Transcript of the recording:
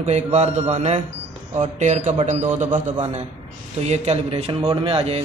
को एक बार दबाना है और टेयर का बटन दो दफ़ा दबाना है तो ये कैलिब्रेशन मोड में आ जाएगा।